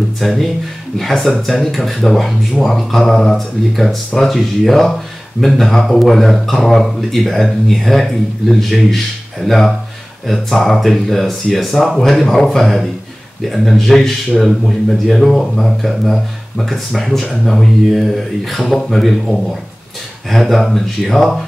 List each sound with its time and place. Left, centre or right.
0.2 s speech: centre